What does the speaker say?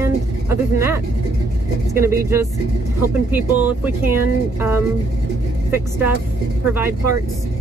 And other than that, it's going to be just helping people if we can, fix stuff, provide parts.